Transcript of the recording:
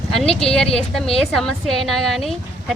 అన్నీ క్లియర్ చేస్తాం. ఏ సమస్య అయినా కానీ.